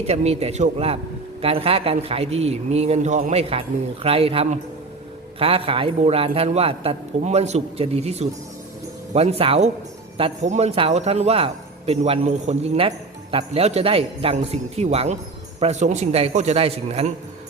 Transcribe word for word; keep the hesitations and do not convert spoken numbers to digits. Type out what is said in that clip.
จะมีแต่โชคลาภการค้าการขายดี มีเงินทองไม่ขาดมือใครทำ ค้าขายโบราณท่านว่าตัดผมวันศุกร์จะดีที่สุด วันเสาร์ตัดผมวันเสาร์ท่านว่าเป็นวันมงคลยิ่งนัก ตัดแล้วจะได้ดังสิ่งที่หวัง ประสงค์สิ่งใดก็จะได้สิ่งนั้น